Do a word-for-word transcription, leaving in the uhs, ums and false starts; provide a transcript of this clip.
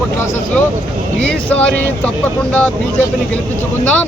క్లాసెస్లో ఈసారి తప్పకుండా బీజేపీని గెలిపించుకుందాం.